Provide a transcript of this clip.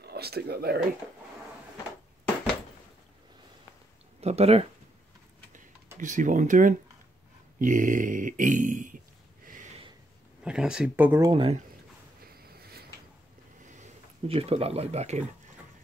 I'll stick that there, eh? That better? You see what I'm doing? Yeah. I can't see bugger all now. You just put that light back in.